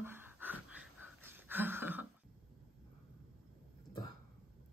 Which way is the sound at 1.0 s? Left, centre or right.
Centre.